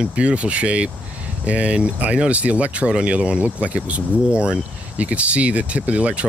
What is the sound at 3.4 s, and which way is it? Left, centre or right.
Speech, right.